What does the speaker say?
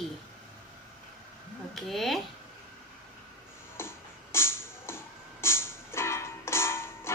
Okey.